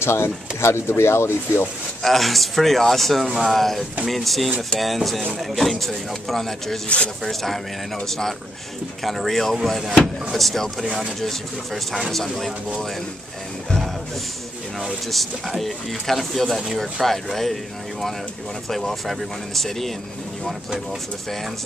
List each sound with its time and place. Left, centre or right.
0.0 s speech: left
2.0 s speech: centre
3.3 s speech: centre
3.5 s speech: centre
15.0 s speech: centre
18.7 s speech: centre